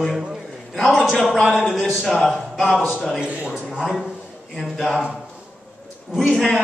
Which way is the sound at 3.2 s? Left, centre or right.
Centre.